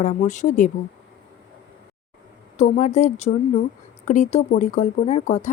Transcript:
পরামর্শ দেব। তোমাদের জন্য কৃত পরিকল্পনার কথা।